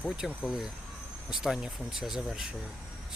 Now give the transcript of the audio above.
Потім, коли остання функція завершує.